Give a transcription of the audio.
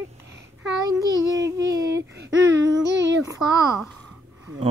How did you fall?